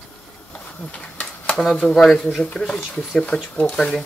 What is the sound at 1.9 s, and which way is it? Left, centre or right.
Speech, centre.